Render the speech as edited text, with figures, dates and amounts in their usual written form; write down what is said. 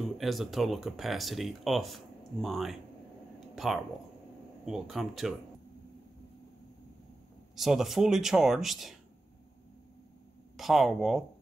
As the total capacity of my Powerwall. We'll come to it. So the fully charged Powerwall.